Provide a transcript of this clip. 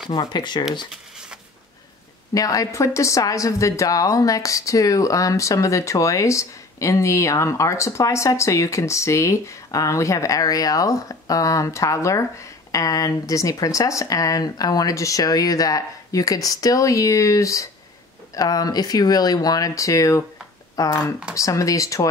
Some more pictures. Now I put the size of the doll next to some of the toys in the art supply set so you can see. We have Ariel, toddler, and Disney Princess, and I wanted to show you that you could still use, if you really wanted to, some of these toys.